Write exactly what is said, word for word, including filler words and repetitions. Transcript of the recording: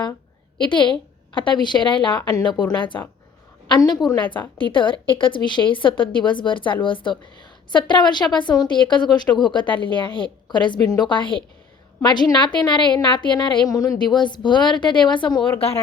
इथे आता विषय राहिला अन्नपूर्णाचा. अन्नपूर्णाचा ती तर एकच विषय सतत दिवसभर चालू असतो. सतरा वर्षापासून ती एकच गोष्ट घोकत आलेली आहे. खरंच बिंडोक आहे. माझी नात येणार आहे, नात येणार आहे म्हणून दिवसभर त्या देवासमोर गाऱ्हाणं.